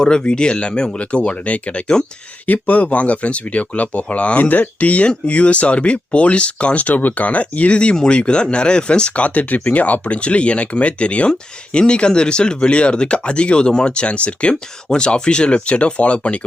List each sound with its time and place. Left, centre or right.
0.0 s speech: centre
2.5 s speech: left
14.5 s speech: centre